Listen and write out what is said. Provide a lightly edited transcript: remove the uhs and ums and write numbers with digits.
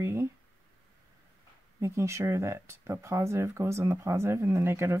Making sure that the positive goes on the positive and the negative